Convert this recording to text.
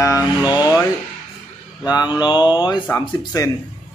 าง 130 เซน